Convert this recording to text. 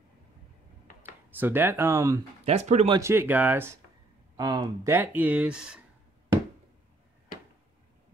So that's pretty much it, guys. That is